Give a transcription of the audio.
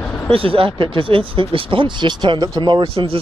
This is epic because Instant Response just turned up to Morrison's as